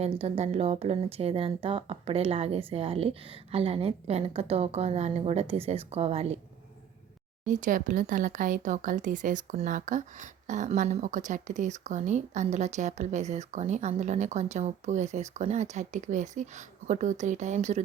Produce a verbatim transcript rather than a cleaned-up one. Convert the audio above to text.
వేలుతో దాని లోపల ఉన్న చేదనంతా అప్పుడే లాగేసేయాలి. అలానే వెనక తోక దాన్ని కూడా తీసేసుకోవాలి. ఈ చేపలు తలకాయ తోకలు తీసేసుకున్నాక మనం ఒక చట్టి తీసుకొని అందులో చేపలు వేసేసుకొని అందులోనే కొంచెం ఉప్పు వేసేసుకొని ఆ చట్టికి వేసి ఒక two three times.